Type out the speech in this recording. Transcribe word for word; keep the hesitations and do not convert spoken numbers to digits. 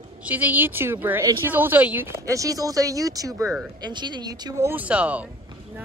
She's a YouTuber, and she's also a you and she's also a YouTuber, and she's a YouTuber also.